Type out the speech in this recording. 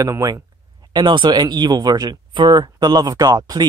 Gundam Wing. And also an evil version. For the love of God, please.